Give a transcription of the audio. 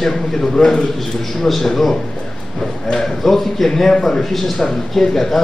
Έχουμε και τον πρόεδρο της Βρυσούλας εδώ. Δόθηκε νέα παροχή σε σταυλική εγκατάσταση.